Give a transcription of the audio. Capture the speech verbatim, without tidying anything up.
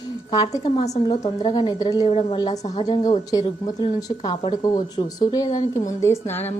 కార్తీక మాసంలో తొందరగా నిద్రలేవడం వల్ల సహజంగా వచ్చే రుగ్మతల నుంచి కాపాడుకోవచ్చు. సూర్యోదయానికి ముందే స్నానం.